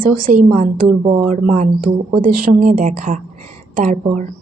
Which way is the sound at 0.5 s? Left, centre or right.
Right.